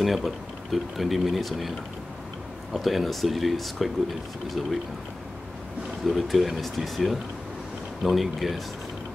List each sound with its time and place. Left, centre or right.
0.0 s speech: centre
2.7 s speech: centre
6.0 s speech: centre